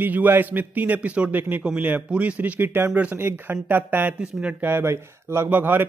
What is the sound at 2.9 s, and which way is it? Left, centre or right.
Music, centre.